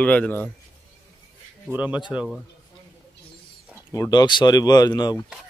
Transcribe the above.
रहा है जनाब, पूरा मच्छरा हुआ। वो डॉग सारे बाहर जनाब।